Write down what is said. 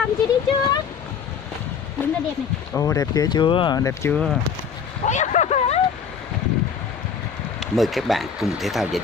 Chị đi chưa? Đúng là đẹp này. Ô, đẹp ghê chưa, đẹp chưa? Mời các bạn cùng Thể thao Giải.